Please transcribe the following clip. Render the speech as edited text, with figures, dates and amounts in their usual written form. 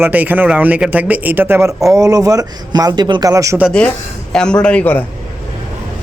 গলাটা এখানেও রাউন্ড নেকের থাকবে। এটাতে আবার all over multiple colour সুতা দিয়ে এমব্রয়ডারি করা।